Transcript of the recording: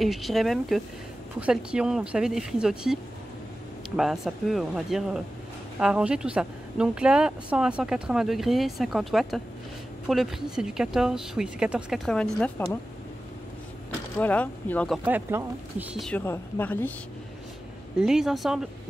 Et je dirais même que pour celles qui ont, vous savez, des frisottis, bah ça peut, on va dire, arranger tout ça. Donc là, 100 à 180 degrés, 50 watts. Pour le prix, c'est du 14, oui, c'est 14,99, pardon. Donc voilà, il n'y en a encore pas plein, hein, ici sur Marly. Les ensembles.